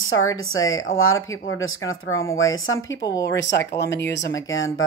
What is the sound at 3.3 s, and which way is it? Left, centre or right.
A woman's voice, left.